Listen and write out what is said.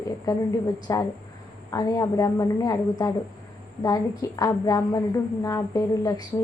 ఎక్కడి నుండి వచ్చారు అని ఆ బ్రాహ్మణుని అడుగుతాడు. దానికి ఆ బ్రాహ్మణుడు, నా పేరు లక్ష్మీ.